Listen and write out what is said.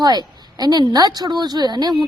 હોય એને ન છોડવો જોઈએ. અને હું